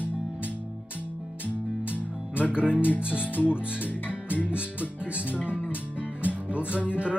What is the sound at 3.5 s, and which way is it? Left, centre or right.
Speech, right.